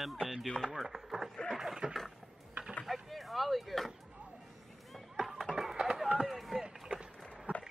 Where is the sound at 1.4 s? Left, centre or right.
Centre.